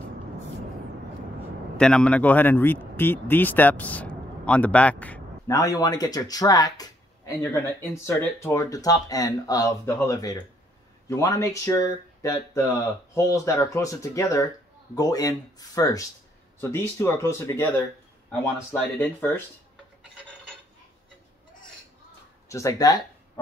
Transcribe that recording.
Then I'm gonna go ahead and repeat these steps on the back. Now you wanna get your track and you're gonna insert it toward the top end of the Hullavator. You wanna make sure that the holes that are closer together go in first. So these two are closer together. I wanna slide it in first. Just like that.